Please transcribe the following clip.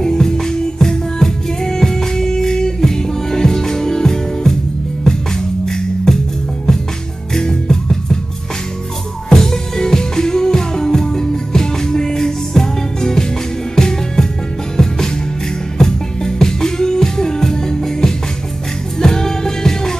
And I gave you my love. You are the one that got me started. You could let me love anyone.